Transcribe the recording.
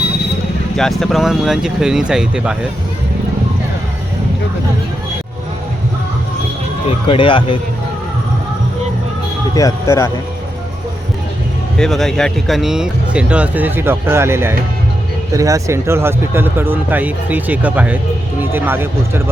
जास्त प्रमाणात मुलांची खेळणीच आहे इथे बाहेर. ते कडे आहेत, तिथे अत्तर आहे. हे बघा, ह्या ठिकाणी सेंट्रल हॉस्पिटलचे डॉक्टर आलेले आहेत. तर ह्या सेंट्रल हॉस्पिटलकडून काही फ्री चेकअप आहेत. तुम्ही इथे मागे पोस्टर.